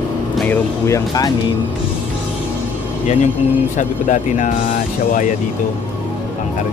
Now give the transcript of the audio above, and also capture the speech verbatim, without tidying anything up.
Mayroon po yung kanin. Yan yung pong sabi ko dati na shawaya dito. Pangkaraniwan.